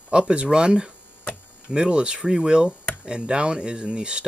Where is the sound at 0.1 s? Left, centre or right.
Centre.